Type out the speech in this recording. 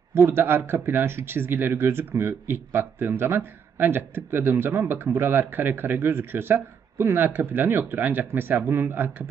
Burada arka plan şu çizgileri gözükmüyor ilk baktığım zaman. Ancak tıkladığım zaman bakın buralar kare kare gözüküyorsa bunun arka planı yoktur. Ancak mesela bunun arka